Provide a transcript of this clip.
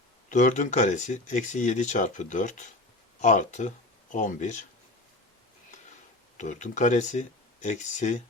4'ün karesi eksi 7 çarpı 4 artı 11. 4'ün karesi eksi